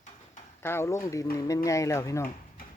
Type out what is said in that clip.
ถ้าเอาลงดินนี่แม่นใหญ่แล้วพี่น้อง